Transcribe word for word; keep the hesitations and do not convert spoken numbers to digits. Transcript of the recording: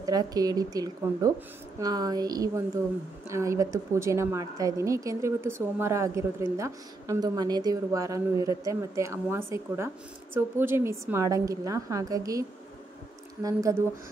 ಹತ್ರ ಕೇಳಿ ತಿಳ್ಕೊಂಡು ಈ ಒಂದು ಇವತ್ತು ಪೂಜೆನ ಮಾಡ್ತಾಯಿದ್ದೀನಿ. ಏಕೆಂದರೆ ಇವತ್ತು ಸೋಮವಾರ ಆಗಿರೋದ್ರಿಂದ ನಮ್ಮದು ಮನೆ ದೇವ್ರ ವಾರನೂ ಇರುತ್ತೆ ಮತ್ತು ಅಮಾವಾಸ್ಯೆ ಕೂಡ. ಸೊ ಪೂಜೆ ಮಿಸ್ ಮಾಡೋಂಗಿಲ್ಲ. ಹಾಗಾಗಿ ನನಗದು.